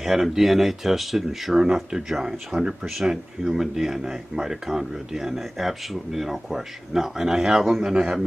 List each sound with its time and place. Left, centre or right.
0.0 s speech: centre